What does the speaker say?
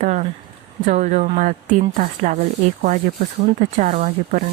तळण जवळजवळ मला 3 तास लागेल, 1 वाजेपासून तर 4 वाजेपर्यंत.